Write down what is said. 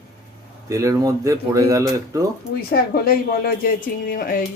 তেলের মধ্যে পড়ে গেল একটু। পুঁই শাক হলেই বলো যে চিংড়ি।